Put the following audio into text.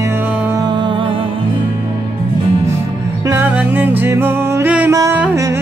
남았는지 모를 마음.